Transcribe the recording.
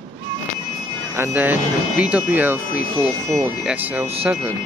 And then VWL 344 on the SL7.